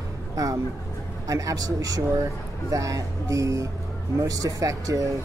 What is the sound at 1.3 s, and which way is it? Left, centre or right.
Speech, right.